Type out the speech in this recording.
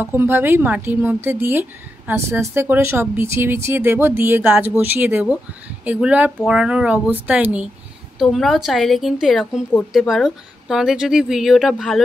এরকমভাবেই মাটির মধ্যে দিয়ে আস্তে আস্তে করে সব বিছিয়ে বিছিয়ে দেবো, দিয়ে গাছ বসিয়ে দেবো। এগুলো আর পরানোর অবস্থায় নেই। তোমরাও চাইলে কিন্তু এরকম করতে পারো। তোমাদের যদি ভিডিওটা ভালো